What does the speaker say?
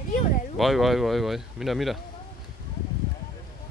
Bai. Mira, mira.